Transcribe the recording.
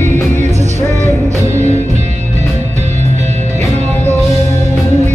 It's a tragedy. And although